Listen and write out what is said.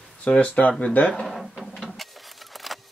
So let's start with that.